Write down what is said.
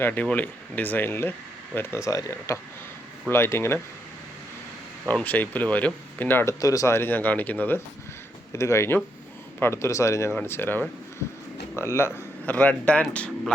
അടിപൊളി ഡിസൈനിൽ വരുന്ന സാരിയാണ് കേട്ടോ. ഫുള്ളായിട്ടിങ്ങനെ റൗണ്ട് ഷേപ്പിൽ വരും. പിന്നെ അടുത്തൊരു സാരി ഞാൻ കാണിക്കുന്നത്, ഇത് കഴിഞ്ഞു. അപ്പോൾ അടുത്തൊരു സാരി ഞാൻ കാണിച്ചു തരാമേ. നല്ല റെഡ് ആൻഡ്